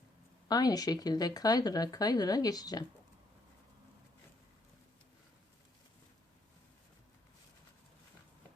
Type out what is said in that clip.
Aynı şekilde kaydıra kaydıra geçeceğim.